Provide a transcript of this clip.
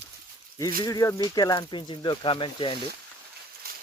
ఈ వీడియో మీకు ఎలా అనిపించిందో కామెంట్ చేయండి.